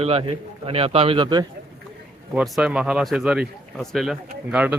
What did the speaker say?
आहे आणि आता आम्ही जातोय वर्साय महाला शेजारी असलेल्या गार्डन.